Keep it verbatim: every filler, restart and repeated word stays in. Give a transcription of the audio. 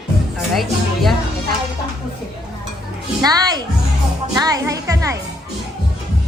Alright, si Kuya. Nay! Nay, hi ka, Nay.